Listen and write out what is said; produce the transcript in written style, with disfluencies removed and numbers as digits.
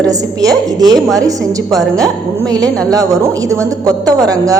ரெசிப்பியை இதே மாதிரி செஞ்சு பாருங்கள், உண்மையிலே நல்லா வரும். இது வந்து கொத்தவரங்காய்.